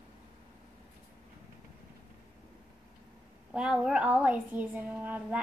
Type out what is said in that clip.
Wow, we're always using a lot of that.